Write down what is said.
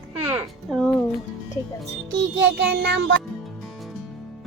হ্যাঁ। ও ঠিক আছে। কি কেকের নাম?